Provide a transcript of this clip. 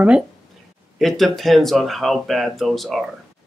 It? It depends on how bad those are.